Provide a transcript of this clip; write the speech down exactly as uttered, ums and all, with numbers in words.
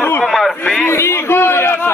Cum ar fi.